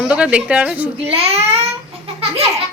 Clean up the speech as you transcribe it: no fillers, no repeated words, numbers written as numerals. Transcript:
অন্ধকার দেখতে পাবে।